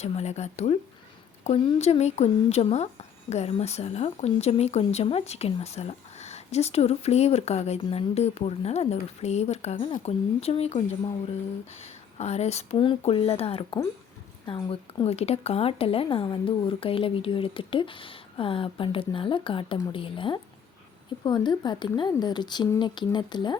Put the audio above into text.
மிளகாத்தூள், கொஞ்சமே கொஞ்சமாக கரம் மசாலா, கொஞ்சமே கொஞ்சமாக சிக்கன் மசாலா. ஜஸ்ட் ஒரு ஃப்ளேவருக்காக, இது நண்டு போடுறதுனால அந்த ஒரு ஃப்ளேவருக்காக நான் கொஞ்சமே கொஞ்சமாக ஒரு அரை ஸ்பூனுக்குள்ளே தான் இருக்கும். நான் உங்கள்கிட்ட காட்டலை, நான் வந்து ஒரு கையில் வீடியோ எடுத்துகிட்டு பண்ணுறதுனால காட்ட முடியலை. இப்போ வந்து பார்த்திங்கன்னா இந்த ஒரு சின்ன கிண்ணத்தில்.